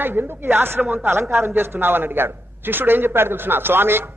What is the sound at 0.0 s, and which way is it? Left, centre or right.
A man's voice, right.